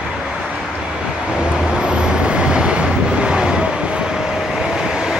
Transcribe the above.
(no speech)